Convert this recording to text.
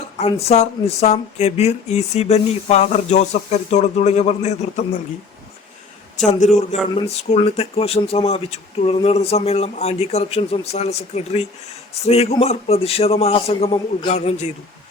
Ansar, Nizam, Kabeer, EC Benny, father Joseph Karithodan തുടങ്ങിയവർ നേതൃത്വം നൽകി. ചന്തിരൂർ ഗവൺമെന്റ് സ്കൂളിന് തെക്കുവശം സമാപിച്ചു. തുടർന്ന് നടന്ന സമ്മേളനം ആന്റി കറപ്ഷൻ സംസ്ഥാന സെക്രട്ടറി ശ്രീകുമാർ പ്രതിഷേധ മഹാസംഗമം ഉദ്ഘാടനം ചെയ്തു.